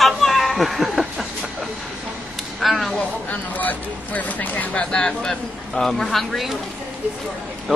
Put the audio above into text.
Somewhere! I don't know what we were thinking about that, but we're hungry.